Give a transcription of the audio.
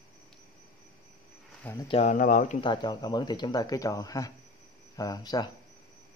Nó báo chúng ta chọn cảm ứng thì chúng ta cứ chọn ha. Sao?